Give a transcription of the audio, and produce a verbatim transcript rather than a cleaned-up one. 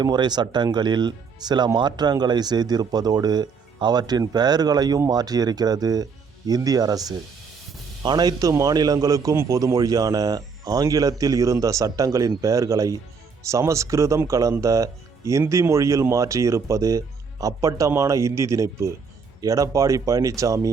நடைமுறை சட்டங்களில் சில மாற்றங்களை செய்திருப்பதோடு அவற்றின் பெயர்களையும் மாற்றியிருக்கிறது இந்திய அரசு. அனைத்து மாநிலங்களுக்கும் பொதுமொழியான ஆங்கிலத்தில் இருந்த சட்டங்களின் பெயர்களை சமஸ்கிருதம் கலந்த இந்தி மொழியில் மாற்றியிருப்பது அப்பட்டமான இந்தி திணிப்பு. எடப்பாடி பழனிசாமி.